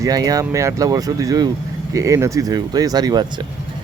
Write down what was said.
જે અહીંયા મેં આટલા વર્ષોથી જોયું કે એ નથી થયું, તો એ સારી વાત છે.